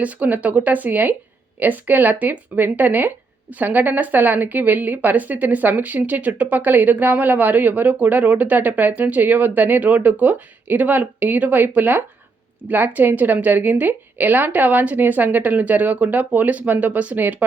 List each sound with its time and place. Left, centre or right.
0.0 s a woman's voice: centre